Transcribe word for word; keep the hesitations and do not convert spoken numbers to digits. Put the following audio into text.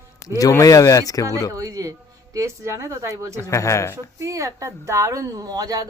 জমে যাবে আজকে পুরো। ওই যে টেস্ট জানে তো, তাই বলছে জমে যাবে। সত্যি একটা দারুণ মজা।